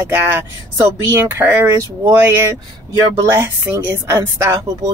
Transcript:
God. So be encouraged, warrior. Your blessing is unstoppable.